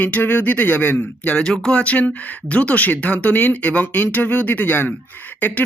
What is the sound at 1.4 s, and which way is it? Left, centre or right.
Speech, centre.